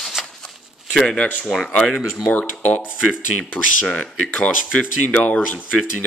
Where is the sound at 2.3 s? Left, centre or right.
Left.